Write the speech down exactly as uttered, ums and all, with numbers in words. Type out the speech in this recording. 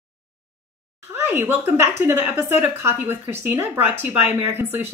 Hi, welcome back to another episode of Coffee with Christina, brought to you by American Solutions.